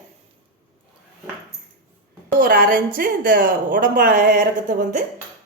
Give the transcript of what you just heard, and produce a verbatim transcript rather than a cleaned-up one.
ஒரு அரை இன்ச்சு இந்த உடம்பு இறக்கத்தை வந்து.